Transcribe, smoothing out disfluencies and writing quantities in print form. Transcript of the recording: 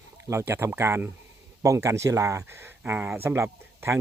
เราจะทำการป้องกันเชื้อรา สำหรับทาง